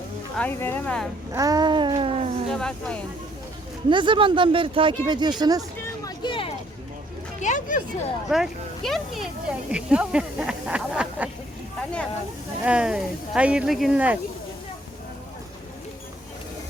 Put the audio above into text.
Ay veremem. Aa, Kusura bakmayın. Ne zamandan beri takip ediyorsunuz? Gel. Gel kızım. Bak. Gelmeyecek. Yavrum. Allah korusun. Ay, hayırlı günler.